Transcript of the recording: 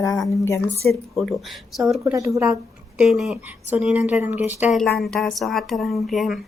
ನಿಮಗೆ ಅನಿಸಿರ್ಬೋದು. ಸೊ ಅವರು ಕೂಡ ದೂರ ಆಗ್ತೇನೆ, ಸೊ ನೀನಂದರೆ ನನಗೆ ಇಷ್ಟ ಇಲ್ಲ ಅಂತ. ಸೊ ಆ ಥರ ನಿಮಗೆ.